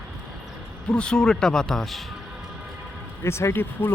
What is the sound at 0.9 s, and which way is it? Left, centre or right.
Speech, centre.